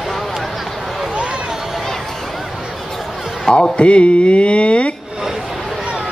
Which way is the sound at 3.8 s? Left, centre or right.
Left.